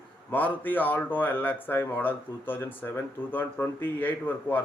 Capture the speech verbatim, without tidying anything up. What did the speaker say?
Maruti Alto L X I model two thousand seven two thousand twenty eight వరకు.